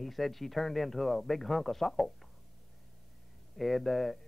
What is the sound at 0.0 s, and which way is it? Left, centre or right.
Speech, centre.